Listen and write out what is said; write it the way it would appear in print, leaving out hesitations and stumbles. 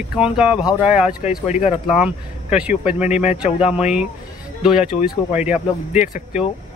51 का भाव रहा है आज का इस क्वालिटी का रतलाम कृषि उपज मंडी में 14 मई 2024 को। क्वालिटी आप लोग देख सकते हो।